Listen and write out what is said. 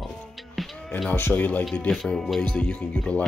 And I'll show you like the different ways that you can utilize.